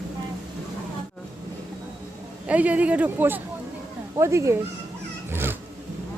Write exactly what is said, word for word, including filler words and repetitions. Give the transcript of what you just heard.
এই যে এদিকে ঢোক, পোষ ওদিকে।